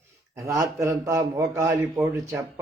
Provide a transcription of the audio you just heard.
రాత్రంతా మోకాలిపోటు.